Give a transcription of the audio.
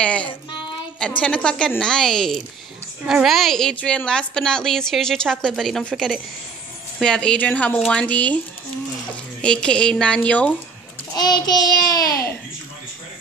At 10 o'clock at night. All right, Adrian, last but not least, here's your chocolate, buddy. Don't forget it. We have Adrian Hamawandy, aka Nanyo. AKA.